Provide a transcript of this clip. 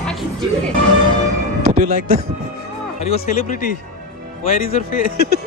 I can do it. Did you like that? Are you a celebrity? Where is your face?